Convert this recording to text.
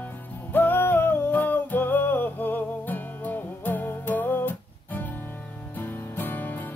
Whoa, whoa, whoa, whoa, whoa.